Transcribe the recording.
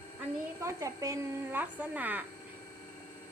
อันนี้ก็จะเป็นลักษณะ